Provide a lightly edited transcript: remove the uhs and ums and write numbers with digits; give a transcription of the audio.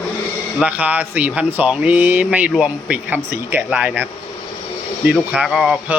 ราคา 4,200 นี้ไม่รวมปีกทำสีแกะลายนะครับ นี่ลูกค้าก็เพิ่ม